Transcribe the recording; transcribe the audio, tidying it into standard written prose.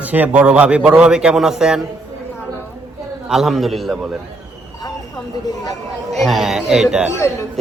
সে বড় ভাবি, বড় ভাবি কেমন আছেন? আলহামদুলিল্লাহ বলেন। হ্যাঁ, এইটা।